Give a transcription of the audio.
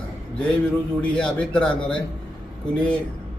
जय वीरू जोडी हे अभेद्य राहणार आहे. कुणी.